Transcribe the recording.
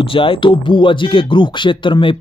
जाए तो बुआ जी के गृह क्षेत्र में।